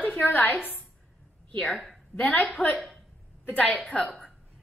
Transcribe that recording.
Here with ice here. Then I put the Diet Coke.